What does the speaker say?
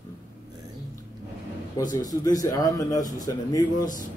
Pues Jesús dice: amen a sus enemigos.